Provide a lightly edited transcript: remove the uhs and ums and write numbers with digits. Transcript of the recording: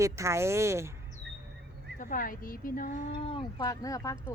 ศไทย สบายดีพี่น้องฝากเนื้อฝากตัว